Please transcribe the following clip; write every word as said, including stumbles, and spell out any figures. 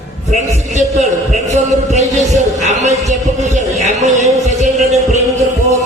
ఫ్రెండ్స్కి చెప్పాడు. ఫ్రెండ్స్ అందరూ ట్రై చేశారు. ఆ అమ్మాయికి చెప్ప చూశాడు. ఆ అమ్మాయి ఏమి ససేమిరా, నేను ప్రేమించిన పో.